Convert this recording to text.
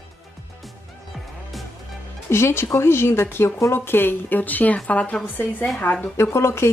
Gente, corrigindo aqui, eu coloquei, eu tinha falado pra vocês errado. Eu coloquei